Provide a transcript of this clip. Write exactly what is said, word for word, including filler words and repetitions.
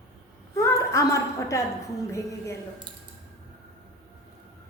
আর আমার হঠাৎ ঘুম ভেঙে গেল।